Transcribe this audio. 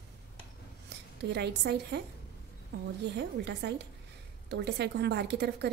तो ये right side है और ये है उल्टा साइड। तो उल्टे साइड को हम बाहर की तरफ करें।